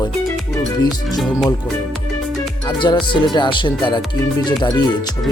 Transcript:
পুরো ব্রিজ ঝলমল করে ওঠে। আর যারা সিলেটে আসেন তারা কিন ব্রিজে দাঁড়িয়ে ছবি।